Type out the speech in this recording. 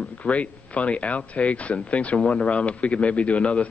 Great, funny outtakes and things from Wonderama. If we could maybe do another